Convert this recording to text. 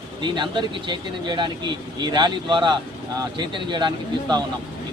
దీన్ని అందరికీ చైతన్యం చేయడానికి ఈ ర్యాలీ ద్వారా చైతన్యం చేయడానికి తీస్తా ఉన్నాం.